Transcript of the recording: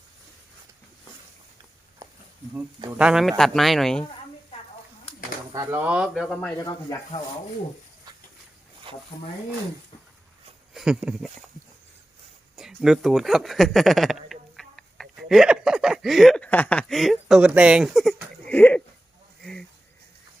ถ้ามันไม่ตัดไม้หน่อย ไม่ต้องตัดหรอกเดี๋ยวก็ไม่แล้วก็ขยับเข้าเอา ตัดทำไม ดูตูดครับ ตูดแดง